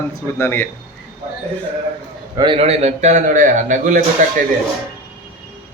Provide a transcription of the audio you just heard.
ಅನ್ಸ್ಬಿಡ್ತು ನನಗೆ. ನೋಡಿ ನೋಡಿ, ನಗ್ತಾರೆ ನೋಡಿ, ಆ ನಗುಲೇ ಗೊತ್ತಾಗ್ತಾ ಇದೆ.